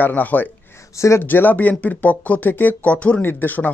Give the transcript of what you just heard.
না হয়। সিলেট জেলা বিএনপির পক্ষ থেকে কঠোর নির্দেশনা।